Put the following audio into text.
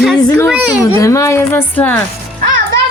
Denizin hortumu değil mi Ayaz Aslan? Aa, ben